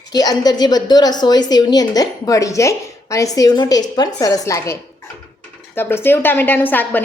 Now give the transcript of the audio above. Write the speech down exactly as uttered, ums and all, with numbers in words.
કે અંદર જે બધો રસો હોય સેવની અંદર ભળી જાય અને સેવનો ટેસ્ટ પણ સરસ લાગે. તો આપણું સેવ ટામેટાનું શાક બની.